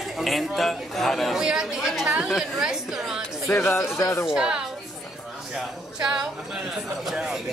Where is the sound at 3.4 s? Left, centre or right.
Left.